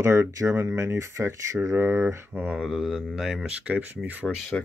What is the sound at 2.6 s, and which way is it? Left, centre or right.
Speech, centre.